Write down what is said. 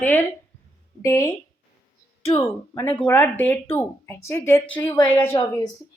Day 2, মানে ঘোরার day 2, actually day 3 হয়ে গেছে অবভিয়াসলি।